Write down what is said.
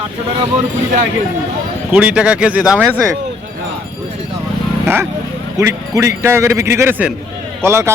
800 টাকা বোন, 20 টাকা কেজি। 20 টাকা কেজি দাম হয়েছে? হ্যাঁ, 20 টাকা করে বিক্রি করেছেন কলার।